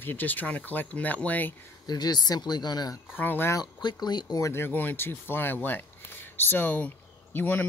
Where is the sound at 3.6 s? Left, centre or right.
Left.